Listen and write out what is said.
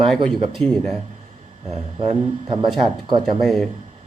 ไม้ก็อยู่กับที่นะ เพราะฉะนั้นธรรมชาติก็จะไม่